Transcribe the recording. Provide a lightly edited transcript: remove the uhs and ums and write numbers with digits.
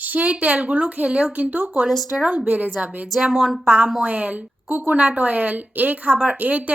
সেই তেলগুলো খেলেও কিন্তু কোলেস্টেরল বেড়ে যাবে। যেমন palm oil, coconut oil, এই।